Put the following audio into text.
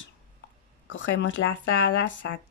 Cogemos la lazada,